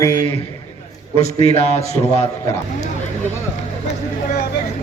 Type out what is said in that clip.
आणि कुस्तीला सुरुवात करा.